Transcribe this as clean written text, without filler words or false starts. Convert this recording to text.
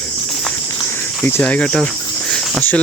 এই জায়গাটার আসলে।